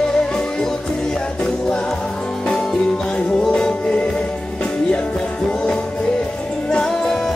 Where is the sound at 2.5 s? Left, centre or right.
Centre.